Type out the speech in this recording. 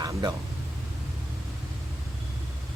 3 ดอก